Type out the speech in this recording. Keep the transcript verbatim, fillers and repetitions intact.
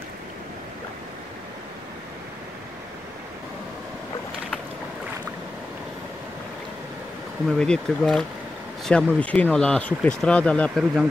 Come vedete qua siamo vicino alla superstrada, alla Perugia.